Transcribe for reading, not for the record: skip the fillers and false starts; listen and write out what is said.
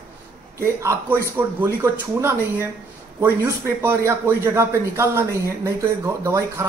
कि आपको इसको गोली को छूना नहीं है, कोई न्यूज़पेपर या कोई जगह पे निकालना नहीं है, नहीं तो ये दवाई खराब।